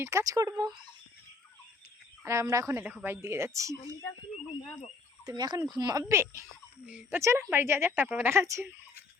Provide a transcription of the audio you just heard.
কাজ করবো। আর আমরা এখন দেখো বাড়ির দিকে যাচ্ছি। তুমি এখন ঘুমাবে? তো চলো বাড়ি যাওয়া যাক, তারপর দেখা হচ্ছে।